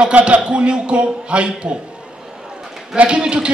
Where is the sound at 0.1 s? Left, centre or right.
Right.